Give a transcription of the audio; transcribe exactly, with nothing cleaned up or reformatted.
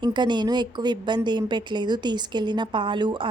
ఇంకా నేను ఎక్కువ ఇబ్బంది ఏం పెట్టలేదు. తీసుకెళ్ళిన పాలు.